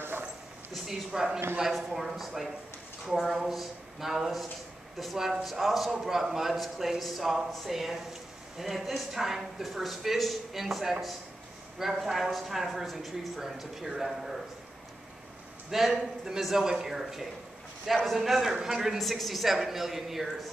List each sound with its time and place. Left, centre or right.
0.8 s a man's voice: centre
15.7 s a man's voice: centre